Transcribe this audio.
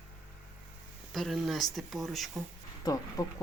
Перенести парочку. Так, по.